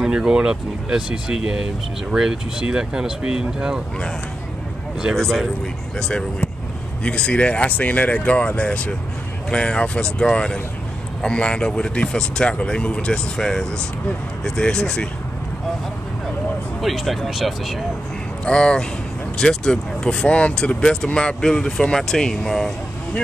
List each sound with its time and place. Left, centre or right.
0.0 s speech: centre
5.9 s speech: centre
16.8 s speech: centre
18.4 s speech: centre